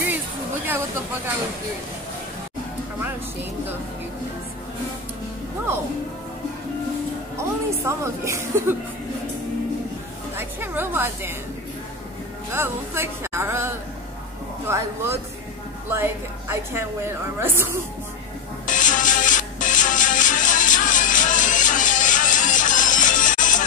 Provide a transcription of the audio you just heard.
Seriously, look at what the fuck I was doing. Am I ashamed of you guys? No. Only some of you. I can't robot dance. Do I look like Kiara? Do I look like I can't win arm wrestle?